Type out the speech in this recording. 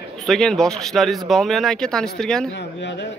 Ustaga endi boshqa ishlaringiz bormi yana aka tanishtirgani? Bu yoqda.